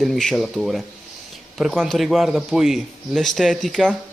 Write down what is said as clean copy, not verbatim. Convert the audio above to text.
Del miscelatore. Per quanto riguarda poi l'estetica,